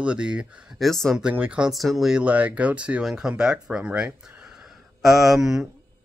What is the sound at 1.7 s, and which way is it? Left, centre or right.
Speech, centre.